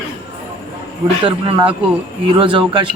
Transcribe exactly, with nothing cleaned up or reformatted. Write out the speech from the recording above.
గుడి తరపున నాకు ఈరోజు అవకాశం.